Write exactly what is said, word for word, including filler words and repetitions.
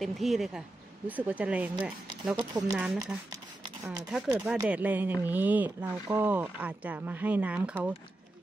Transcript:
ต็มที่เลยค่ะ รู้สึกว่าจะแรงด้วย เราก็พรมน้ำนะคะ ถ้าเกิดว่าแดดแรงอย่างนี้ เราก็อาจจะมาให้น้ำเขา